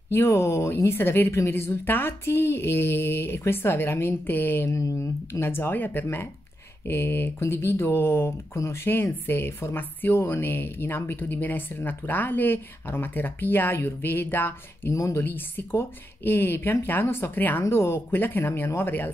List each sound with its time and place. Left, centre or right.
0.1 s speech: left
4.7 s speech: left
14.9 s speech: left
15.2 s speech: left